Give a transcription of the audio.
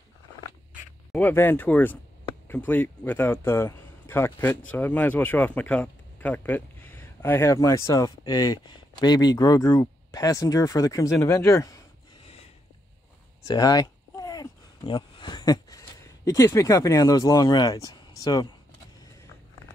What van tour is complete without the cockpit, so I might as well show off my cockpit. I have myself a baby Grogu passenger for the Crimson Avenger. Say hi. You know, he keeps me company on those long rides. So.